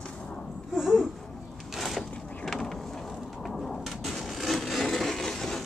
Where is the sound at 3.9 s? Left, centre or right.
Centre.